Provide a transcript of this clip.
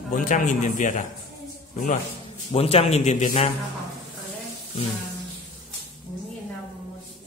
400.000 tiền Việt à? Đúng rồi, 400.000 tiền Việt Nam. Ừ. 4.000 đồng.